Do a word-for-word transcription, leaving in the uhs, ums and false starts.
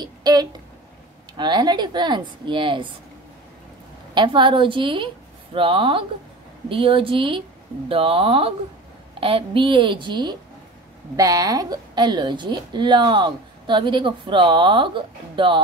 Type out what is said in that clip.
Eight. आया ना difference? Yes. F R O G frog, D O G dog, B A G bag, L O G log. तो अभी देखो, frog, dog.